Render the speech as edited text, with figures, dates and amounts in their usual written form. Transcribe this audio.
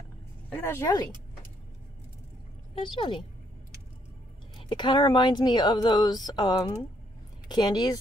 Look at that jelly. That's jelly. It kind of reminds me of those candies.